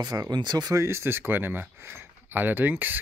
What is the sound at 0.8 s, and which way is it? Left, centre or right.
Speech, right.